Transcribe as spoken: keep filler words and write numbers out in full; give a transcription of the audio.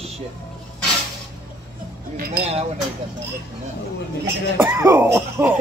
Shit. He was a man, I wouldn't have got that much from that.